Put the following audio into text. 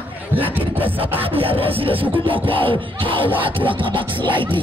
Lakini kwa sababu ya roho zilizosukumwa kwao, hao watu wakabackslide.